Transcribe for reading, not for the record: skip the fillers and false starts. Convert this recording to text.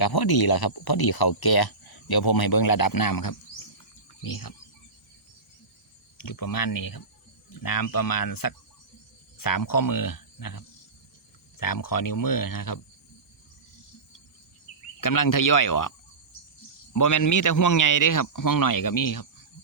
ก็พอดีแหละครับ พอดีเขาแก่เดี๋ยวผมให้เบิ่งระดับน้ำครับ นี่ครับ อยู่ประมาณนี้ครับ น้ำประมาณสัก3ข้อมือนะครับ3ข้อนิ้วมือนะครับกำลังทยอยออกบ่แม่นมีแต่ห่วงใหญ่เด้ครับห่วงหน่อยก็มีครับ